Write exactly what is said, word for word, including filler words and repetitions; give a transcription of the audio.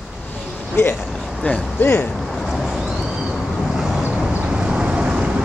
Yeah. Yeah. Yeah.